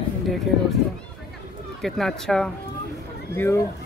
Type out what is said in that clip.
देखिए दोस्तों कितना अच्छा व्यू।